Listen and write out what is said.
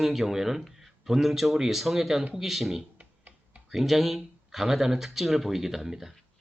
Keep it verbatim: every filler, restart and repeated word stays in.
경우에는 본능적으로 이 성에 대한 호기심이 굉장히 강하다는 특징을 보이기도 합니다.